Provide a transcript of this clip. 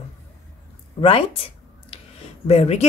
Right? Very good.